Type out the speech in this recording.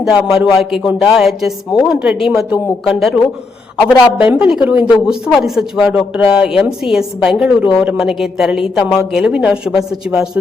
ಮರು ಆಯ್ಕೆಗೊಂಡ ಎಚ್ಎಸ್ ಮೋಹನ್ ರೆಡ್ಡಿ ಮತ್ತು ಮುಖಂಡರು, ಅವರ ಬೆಂಬಲಿಗರು ಇಂದು ಉಸ್ತುವಾರಿ ಸಚಿವ ಡಾಕ್ಟರ್ ಎಂಸಿಎಸ್ ಬೆಂಗಳೂರು ಅವರ ಮನೆಗೆ ತೆರಳಿ ತಮ್ಮ ಗೆಲುವಿನ ಶುಭ ಸಚಿವ.